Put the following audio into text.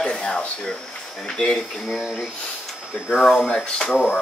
House here in a gated community. The girl next door.